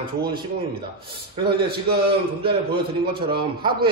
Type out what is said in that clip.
좋은 시공입니다. 그래서 이제 지금 좀 전에 보여드린 것처럼 하부에